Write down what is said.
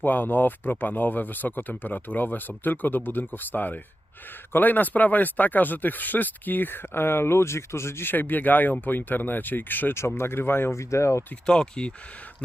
On-off, propanowe, wysokotemperaturowe są tylko do budynków starych. Kolejna sprawa jest taka, że tych wszystkich ludzi, którzy dzisiaj biegają po internecie i krzyczą, nagrywają wideo, TikToki,